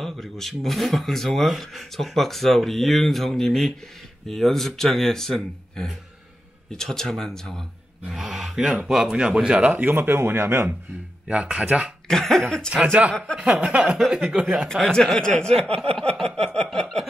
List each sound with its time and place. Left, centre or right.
0.0 s speech: centre
8.1 s speech: centre; by 9.8 s right
9.8 s speech: right
11.2 s speech: centre
12.1 s speech: centre
12.8 s speech: right
13.8 s speech: centre
14.7 s speech: centre